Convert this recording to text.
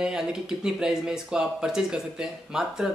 यानी कि कितनी प्राइस में इसको आप परचेज कर सकते हैं। मात्र